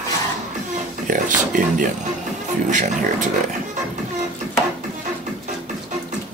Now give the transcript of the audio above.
Yes, Indian fusion here today.